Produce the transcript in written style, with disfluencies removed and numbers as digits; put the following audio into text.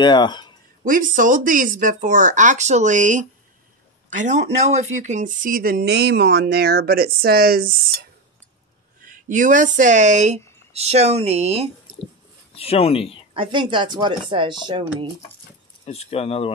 Yeah. We've sold these before. Actually, I don't know if you can see the name on there, but it says USA Shoney. Shoney. I think that's what it says, Shoney. It's got another one.